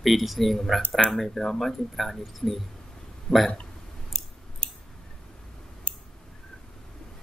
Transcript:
2នេះគ្នាកម្រាស់5ឯម្ដងមកយើងប្រើនេះគ្នាបាទ។